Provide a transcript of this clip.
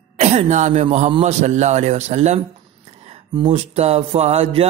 नाम मोहम्मद सल्लल्लाहु अलैहि वसल्लम। मुस्तफ़ा।